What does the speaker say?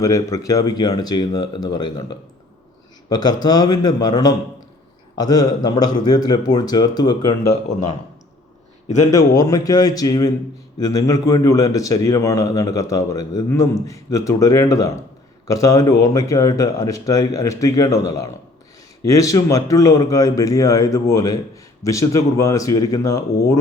വരെ പ്രഖ്യാപിക്കുകയാണ് ചെയ്യുന്നത് എന്ന് പറയുന്നുണ്ട്. അപ്പം കർത്താവിന്റെ മരണം അത് നമ്മുടെ ഹൃദയത്തിൽ എപ്പോഴും ചേർത്ത് വെക്കേണ്ട ഒന്നാണ്. ഇതെന്റെ ഓർമ്മയ്ക്കായി ചെയ്യുവിൻ, ഇത് നിങ്ങൾക്ക് വേണ്ടിയുള്ള എന്റെ ശരീരമാണ് എന്നാണ് കർത്താവ് പറയുന്നത്. എന്നും ഇത് തുടരേണ്ടതാണ്. കർത്താവിന്റെ ഓർമ്മയ്ക്കായിട്ട് അനുഷ്ഠിക്കേണ്ട ഒന്നാണ്. യേശു മറ്റുള്ളവർക്കായി ബലിയായതുപോലെ വിശുദ്ധ കുർബാന സ്വീകരിക്കുന്ന ഓരോ